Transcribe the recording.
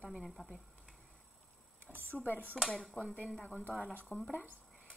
También el papel. Súper, súper contenta con todas las compras.